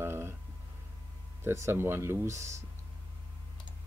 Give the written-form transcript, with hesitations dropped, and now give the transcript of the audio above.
That someone lose.